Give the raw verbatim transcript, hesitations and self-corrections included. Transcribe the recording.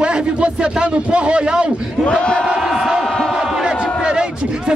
Herve, você tá no Port Royal. Então pega a visão, o bagulho é diferente. Cê